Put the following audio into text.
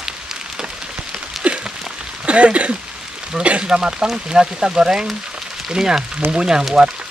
Oke, belutnya sudah matang, tinggal kita goreng ininya, bumbunya buat.